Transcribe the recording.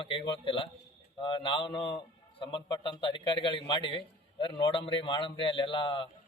ಕೈಗೊಳ್ತಿಲ್ಲ. ನಾವು ಸಂಬಂಧಪಟ್ಟಂಥ ಅಧಿಕಾರಿಗಳಿಗೆ ಮಾಡೀವಿ. ಆದ್ರೆ ನೋಡಮ್ರಿ ಮಾಡಮ್ರಿ ಅಲ್ಲೆಲ್ಲ.